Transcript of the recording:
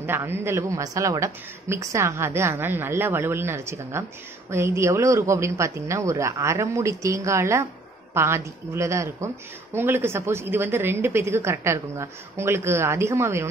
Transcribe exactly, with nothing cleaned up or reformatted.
வந்து அந்தளவு மசாலாவோட மிக்ஸ் ஆகாது. அதனால் நல்லா வலுவலுன்னு அரைச்சிக்கோங்க. இது எவ்வளோ இருக்கும் அப்படின்னு பார்த்தீங்கன்னா ஒரு அரை மூடி தேங்காயில் பாதி இவ்வளோதான் இருக்கும். உங்களுக்கு சப்போஸ் இது வந்து ரெண்டு பேத்துக்கு கரெக்டாக இருக்குங்க. உங்களுக்கு அதிகமாக வேணும்னா.